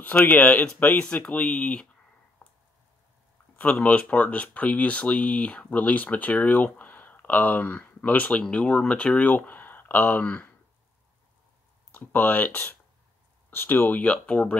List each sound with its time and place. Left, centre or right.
0.2 s speech: left
2.4 s a sound: left
3.5 s speech: left
11.9 s speech: left